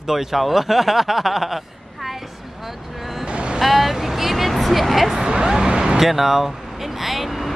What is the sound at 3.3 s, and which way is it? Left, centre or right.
Vehicle, right.